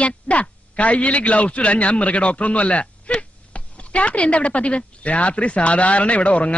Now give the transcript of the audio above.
ദാ. കയ്യിൽ ഗ്ലൗസ് ഇടാൻ ഞാൻ മൃഗ ഡോക്ടറൊന്നുമല്ല. രാത്രി എന്താ ഇവിടെ പതിവ്? രാത്രി സാധാരണ ഇവിടെ ഉറങ്ങാ.